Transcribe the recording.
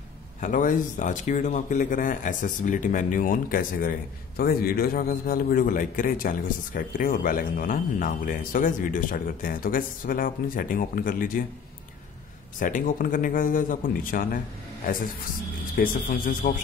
Hello guys, आज की video में आपके लेकर आए हैं accessibility menu on कैसे करें। तो guys video start करने से पहले वीडियो को लाइक करें, चैनल को सब्सक्राइब करें और बेल आइकन दबाना ना भूलें। So guys video start करते हैं। तो गाइस सबसे पहले आप अपनी सेटिंग ओपन कर लीजिए। सेटिंग ओपन करने के बाद गाइस आपको नीचे आना है, ऐसे स्पेशल फंक्शंस का ऑप्शन।